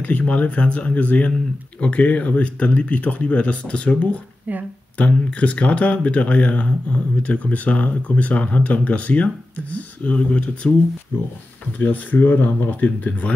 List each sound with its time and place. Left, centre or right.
0.0 s speech: left
11.1 s speech: left